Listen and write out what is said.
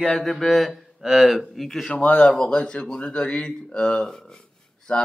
به اینکه شما در واقع چگونه دارید.